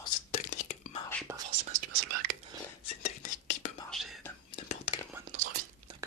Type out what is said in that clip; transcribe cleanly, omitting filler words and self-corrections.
Cette technique marche pas forcément si tu passes le bac, c'est une technique qui peut marcher dans n'importe quel moment de notre vie.